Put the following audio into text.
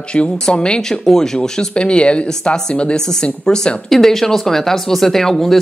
Somente hoje o XPML está acima desses 5%. E deixa nos comentários se você tem algum desses